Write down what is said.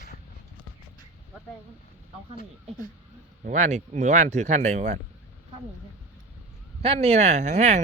ว่าแต่เอาคันนี้ มื้อวานนี่มื้อวานถือขั้นใดมื้อวาน คันนี้ ขั้นนี้นะห่างๆ